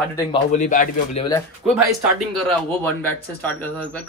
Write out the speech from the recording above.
Hard hitting Baahubali bat भी available है। कोई भाई स्टार्टिंग कर रहा है वो वन बैट से स्टार्ट कर सकता है।